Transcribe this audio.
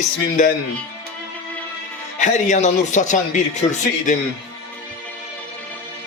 İsmimden. Her yana nur saçan bir kürsü idim.